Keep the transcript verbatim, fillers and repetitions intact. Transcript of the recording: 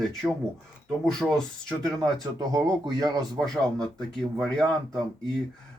Чому? Тому що з дві тисячі чотирнадцятого року я розважав над таким варіантом і.